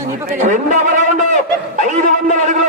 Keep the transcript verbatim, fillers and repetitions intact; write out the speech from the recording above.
రెండవ రౌండ్ ఐదు వందల అడుగుల.